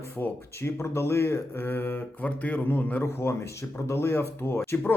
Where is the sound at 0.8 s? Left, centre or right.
Left.